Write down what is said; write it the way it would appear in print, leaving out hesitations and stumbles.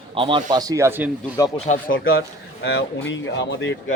আমার পাশেই আছেন দুর্গাপ্রসাদ সরকার, উনি আমাদের।